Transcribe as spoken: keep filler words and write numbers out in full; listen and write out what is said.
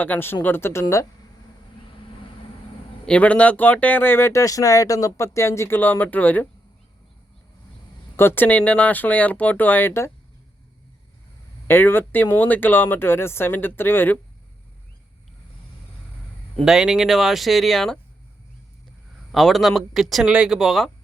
Connection കൊടുത്തിട്ടുണ്ട്. ഇവിടുന്ന് Kottayam railway സ്റ്റേഷനായിട്ട് മുപ്പത്തി അഞ്ച് കിലോമീറ്റർ വരും. കൊച്ചിൻ ഇന്റർനാഷണൽ എയർപോർട്ടുമായിട്ട് എഴുപത്തി മൂന്ന് കിലോമീറ്റർ വരും, സെവൻറ്റി ത്രീ വരും. ഡൈനിങ്ങിന്റെ വാഷ് ഏരിയ ആണ്. അവിടെ നമുക്ക് കിച്ചണിലേക്ക് പോകാം.